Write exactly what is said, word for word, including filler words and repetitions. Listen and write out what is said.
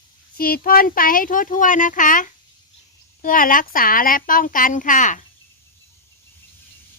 ฉีดพ่นไปให้ทั่วๆนะคะ เพื่อรักษาและป้องกันค่ะ